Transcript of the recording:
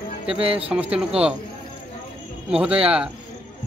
ତେବେ ସମସ୍ତେ ଲୋକ ମହୋଦୟା।